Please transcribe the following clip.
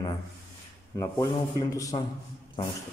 Напольного плинтуса, потому что